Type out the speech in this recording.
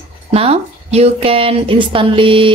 Now you can instantly